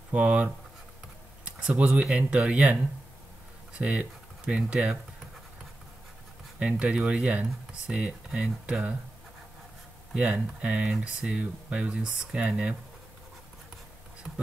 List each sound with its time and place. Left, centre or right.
0.1 s speech: centre
1.4 s a sound: centre
2.0 s speech: centre
6.6 s speech: centre
10.1 s speech: centre